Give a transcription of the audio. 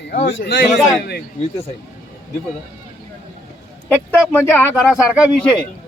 एक तर म्हणजे हा घरासारखा विषय.